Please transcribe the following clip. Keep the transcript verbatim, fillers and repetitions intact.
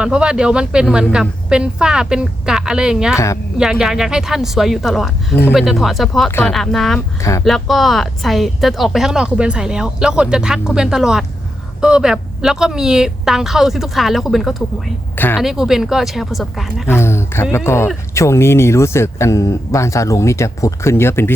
เพราะว่าเดี๋ยวมันเป็นเหมือนกับเป็นฝ้าเป็นกระอะไรอย่างเงี้ย ครับ อยากอยากอยากให้ท่านสวยอยู่ตลอดครูเบนจะถอดเฉพาะตอนอาบน้ำ ครับ แล้วก็ใส่จะออกไปข้างนอกครูเบนใส่แล้ว แล้วคนจะทักครูเบนตลอด เออแบบแล้วก็มีตังเข้าที่ทุกทานแล้วครูเบนก็ถูกหวย ครับ อันนี้ครูเบนก็แชร์ประสบการณ์นะคะ เออครับ แล้วก็ช่วงนี้นี่รู้สึกอันบ้านซาลงนี่จะผุดขึ้นเยอะเป็นพิ